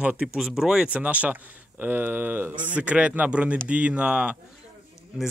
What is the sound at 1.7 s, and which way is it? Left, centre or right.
Speech, right.